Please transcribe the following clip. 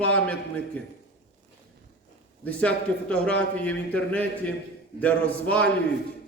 Пам'ятники. Десятки фотографій є в інтернеті, де розвалюють.